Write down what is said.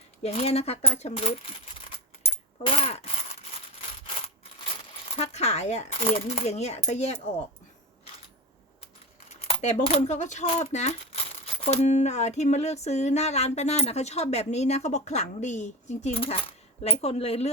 อย่างเงี้ยนะคะก็ชำรุด เพราะว่า ถ้าขายอะเหรียญอย่างเงี้ยก็แยกออก แต่บางคนเขาก็ชอบนะ คนที่มาเลือกซื้อหน้าร้านป้านานะเขาชอบแบบนี้นะเขาบอกขลังดีจริง ๆ ค่ะ หลายคนเลยเลือก